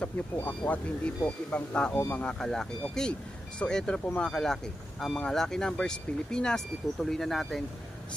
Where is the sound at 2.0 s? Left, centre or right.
Left.